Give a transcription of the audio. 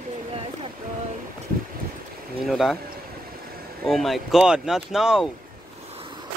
Nino da. Oh my God, not now.